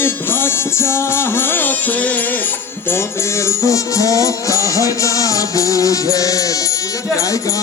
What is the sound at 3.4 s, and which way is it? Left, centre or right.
Music, left.